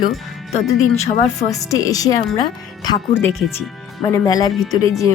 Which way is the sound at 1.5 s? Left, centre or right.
Centre.